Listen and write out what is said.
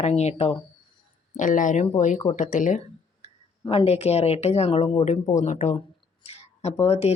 ഇറങ്ങി കേട്ടോ. എല്ലാവരും പോയി കൂട്ടത്തിൽ വണ്ടി കയറിയിട്ട് ഞങ്ങളും കൂടിയും പോന്നു കേട്ടോ. അപ്പോൾ.